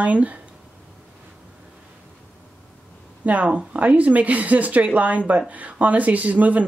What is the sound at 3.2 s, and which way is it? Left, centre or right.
Speech, right.